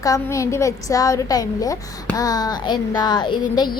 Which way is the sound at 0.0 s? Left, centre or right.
Centre.